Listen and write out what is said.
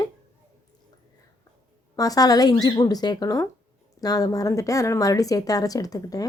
மசாலாவில் இஞ்சி பூண்டு சேர்க்கணும். நான் அதை மறந்துட்டேன், அதனால் மறுபடியும் சேர்த்து அரைச்சி எடுத்துக்கிட்டேன்.